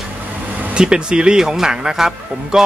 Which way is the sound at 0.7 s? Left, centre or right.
Centre.